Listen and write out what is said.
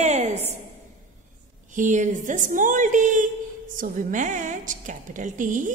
Yes. Here is the small t. So we match capital T.